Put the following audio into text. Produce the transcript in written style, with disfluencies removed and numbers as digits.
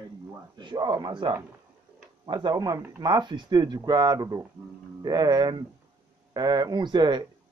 You are. Sure, masa. Masa, woma maafi stage koraa dodo. Yeah, and n sɛ.